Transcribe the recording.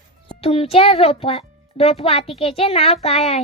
तुमच्या रोपवाटिकेचे नाव काय आहे?